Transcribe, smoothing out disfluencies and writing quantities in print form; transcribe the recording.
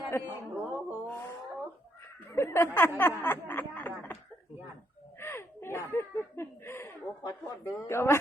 โอ้โห ย่าน ย่าน ย่าน โอ้ ขอโทษเด้อ ก็ว่า